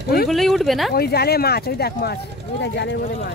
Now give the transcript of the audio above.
ওইগুলোই উঠবে না? ওই জালে মাছ, ওই দেখ মাছ, ওই দেখ জালের মধ্যে মাছ।